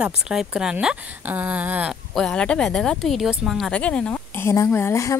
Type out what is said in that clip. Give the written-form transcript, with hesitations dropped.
Subscribe කරන්න. ඔයාලට වැදගත් වීඩියෝස් මං අරගෙන එනවා. එහෙනම් ඔයාලා.